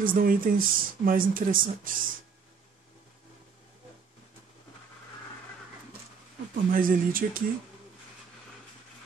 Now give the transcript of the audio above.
Eles dão itens mais interessantes. Opa, mais elite aqui.